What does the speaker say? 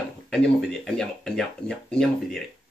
Andiamo a vedere, andiamo, andiamo, andiamo, andiamo a vedere.